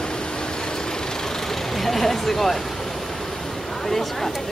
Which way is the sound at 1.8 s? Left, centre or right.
Centre.